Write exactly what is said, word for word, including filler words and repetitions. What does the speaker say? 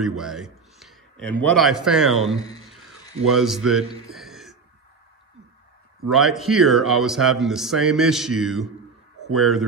Freeway. And what I found was that right here, I was having the same issue where there